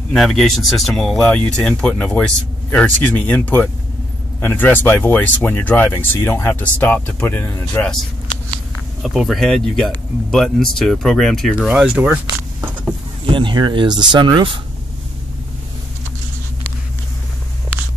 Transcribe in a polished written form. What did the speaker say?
Navigation system will allow you to input in a voice, or excuse me, input an address by voice when you're driving, so you don't have to stop to put in an address. Up overhead, you've got buttons to program to your garage door. And here is the sunroof.